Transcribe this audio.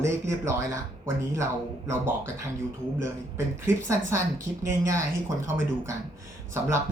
เลขเรียบร้อยแล้ว วันนี้เราบอกกันทาง YouTube เลย เป็นคลิปสั้นๆ คลิปง่ายๆ ให้คนเข้ามาดูกันสำหรับ